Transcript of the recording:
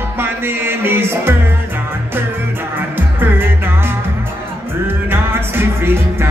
My name is Bernard, Bernard, Bernard, Bernard Spliffington.